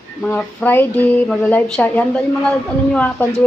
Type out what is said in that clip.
Mga Friday, magla-live siya. Ihanda yung mga ano nyo ha, panjewelry.